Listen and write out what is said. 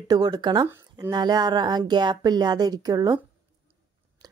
ഇട്ട് കൊടുക്കണം, എന്നാലേ ആ ഗ്യാപ്പ് ഇല്ലാതെ ഇരിക്കുള്ളൂ.